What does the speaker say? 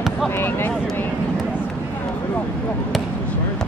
Swing, nice swing.